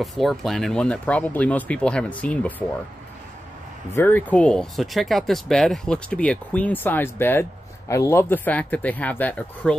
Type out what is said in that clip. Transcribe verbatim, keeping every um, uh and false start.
Floor plan, and one that probably most people haven't seen before. Very cool. So check out this bed. Looks to be a queen size bed. I love the fact that they have that acrylic.